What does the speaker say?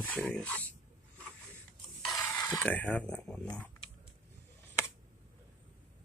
Curious. I think I have that one though.